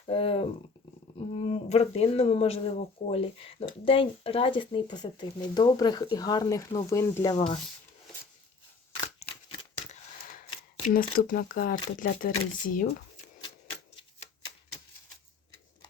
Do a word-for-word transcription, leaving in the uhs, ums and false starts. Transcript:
В родинному, можливо, колі. Ну, день радісний і позитивний, добрих і гарних новин для вас. Наступна карта для Терезів.